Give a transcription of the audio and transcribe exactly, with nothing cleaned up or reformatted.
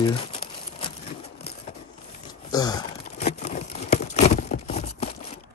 Here. Ugh.